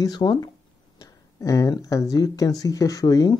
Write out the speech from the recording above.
This one, and as you can see here showing.